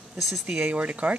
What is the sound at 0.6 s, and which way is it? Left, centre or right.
Speech, right.